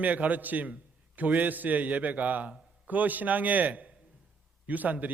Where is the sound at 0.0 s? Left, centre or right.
Right.